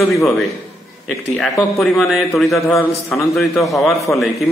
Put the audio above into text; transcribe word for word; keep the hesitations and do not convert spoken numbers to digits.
বিভবে একটি একক পরিমাণে তড়িতাধান স্থানান্তরিত হওয়ার ফলে।